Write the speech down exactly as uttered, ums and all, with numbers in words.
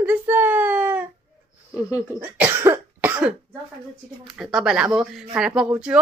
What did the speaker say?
हुँदैछ। तपाईँहरूलाई अब खाना पकाउँछु।